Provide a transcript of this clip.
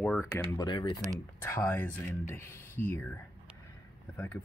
Working, but everything ties into here. If I could